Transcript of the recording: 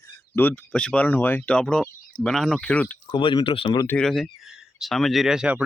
દૂધ પશુપાલન હોય, તો આપણો બનાસનો ખેડૂત ખૂબ જ મિત્રો સમૃદ્ધ થઈ રહ્યો છે. સામે જઈ રહ્યા છે આપણે.